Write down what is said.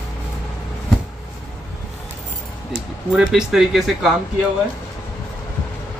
देखिए पूरे पे इस तरीके से काम किया हुआ है।